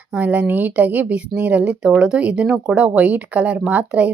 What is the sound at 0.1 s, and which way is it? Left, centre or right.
Speech, right.